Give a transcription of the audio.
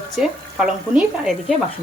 হচ্ছে পালং পনির, আর এদিকে বাসন।